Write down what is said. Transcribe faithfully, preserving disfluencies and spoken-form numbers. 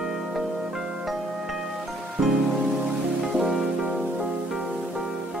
(no speech)